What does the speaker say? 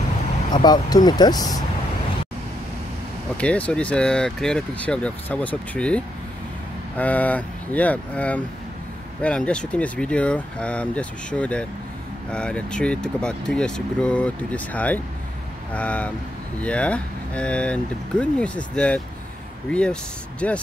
About 2 meters. Okay, so this is a clearer picture of the soursop tree. Well, I'm just shooting this video just to show that the tree took about 2 years to grow to this height. Yeah, and the good news is that we have just